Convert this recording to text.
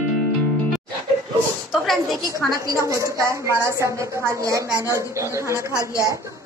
तो फ्रेंड्स देखिए खाना पीना हो चुका है हमारा, सबने खा लिया है, मैंने और दीपू ने खाना खा लिया है।